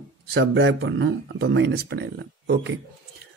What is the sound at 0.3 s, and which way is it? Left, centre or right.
Speech, right.